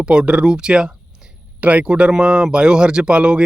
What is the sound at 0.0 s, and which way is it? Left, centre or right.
Speech, centre.